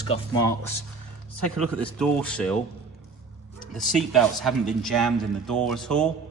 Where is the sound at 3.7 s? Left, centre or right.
Centre.